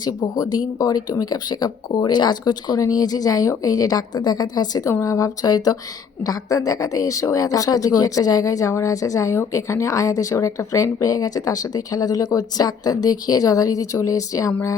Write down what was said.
বহুদিন পর একটু মেকআপ শেকআপ করে সাজগোজ করে নিয়েছি। যাই হোক, এই যে ডাক্তার দেখাতে আসছি, তোমরা ভাবছো হয়তো ডাক্তার দেখাতে এসেও এত সাজগোজ, একটা জায়গায় যাওয়ার আছে। যাই হোক, এখানে আয়াত এসে ওর একটা ফ্রেন্ড পেয়ে গেছে, তার সাথে খেলাধুলা করছে। ডাক্তার দেখিয়ে যথারীতি চলে এসেছি আমরা।